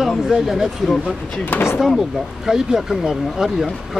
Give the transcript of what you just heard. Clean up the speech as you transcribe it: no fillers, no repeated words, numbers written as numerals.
Eylem etkinliği İstanbul'da kayıp yakınlarını arayan